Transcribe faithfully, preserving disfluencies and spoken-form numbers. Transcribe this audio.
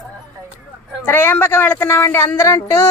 త్రయంబకం వెళుతున్నామండి అందరం. టూర్.